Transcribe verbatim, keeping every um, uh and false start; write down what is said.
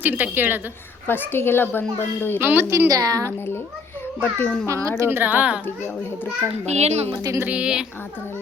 ತಿಂತ ಕೇಳೋದು. ಫಸ್ಟಿಗೆಲ್ಲ ಬಂದು ಬಂದು ಮಮ್ಮು ತಿಂದ್ರಾ? ಮನೇಲಿ. ಬಟ್ ಇವ್ನು ಮಾಡೋ ತಿಂದ್ರಾ? ಕಿತಾಪತಿಗೆ ಅವಳು ಹೆದ್ರ್ಕೊಂಡು ಬರೋದೇ ಏನ್ ಮಮ್ಮು ಇಲ್ಲ ನಮ್ಮ ತಿಂದ್ರಿ? ಮನೆಗೆ. ಆ ಥರ ಎಲ್ಲ.